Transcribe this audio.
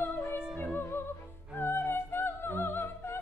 Always knew. That is the love.